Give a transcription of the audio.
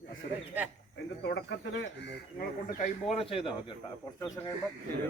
അതിന്റെ തുടക്കത്തിൽ നിങ്ങളെ കൊണ്ട് കൈ പോലെ ചെയ്താൽ മതി കേട്ടോ. കുറച്ച് ദിവസം കഴിയുമ്പോൾ ശരി.